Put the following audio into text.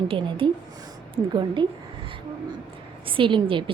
అనేది ఇదిగోండి సీలింగ్ చేపి.